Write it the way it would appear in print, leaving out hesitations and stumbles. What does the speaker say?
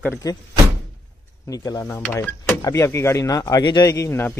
करके निकल आना बाहर। अभी आपकी गाड़ी ना आगे जाएगी ना।